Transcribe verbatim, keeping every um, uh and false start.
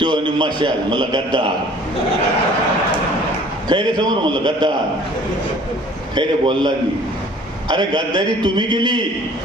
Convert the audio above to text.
तो आणि मशाल, मला गद्दार. खैरे समोर म्हणलं गद्दार. खैरे बोलला नाही. अरे, गद्दारी तुम्ही केली.